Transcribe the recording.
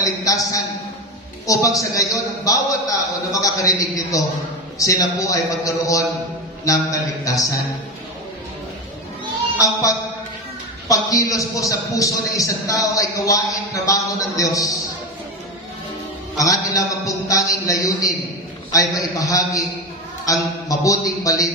Kaligtasan upang sa gayon ang bawat tao na makakarinig nito, sila po ay magkaroon ng kaligtasan. Ang pagkilos po sa puso ng isang tao ay gawain, trabaho ng Diyos. Ang ating lamang pong tanging layunin ay maibahagi ang mabuting balita.